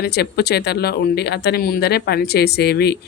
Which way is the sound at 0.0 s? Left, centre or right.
Left.